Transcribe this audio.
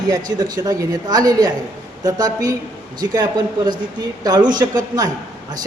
याची दक्षता घेण्यात आलेली आहे. तथापि जी काय आपण परिस्थिती टाळू शकत नाही अशा.